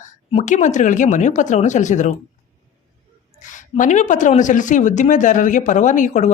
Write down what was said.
ಮುಖ್ಯಮಂತ್ರಿಗಳಿಗೆ ಮನವಿ ಪತ್ರವನ್ನು ಸಲ್ಲಿಸಿದರು. ಮನವಿ ಪತ್ರವನ್ನು ಸಲ್ಲಿಸಿ ಉದ್ದಿಮೆದಾರರಿಗೆ ಪರವಾನಗಿ ಕೊಡುವ.